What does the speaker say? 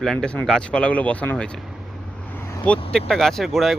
Plantation গাছপালাগুলো বসানো হয়েছে, প্রত্যেকটা গাছের গোড়ায়।